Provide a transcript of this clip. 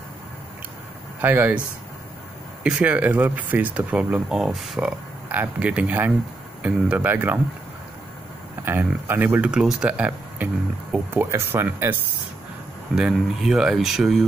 Hi guys, if you have ever faced the problem of app getting hanged in the background and unable to close the app in Oppo F1s, then here I will show you.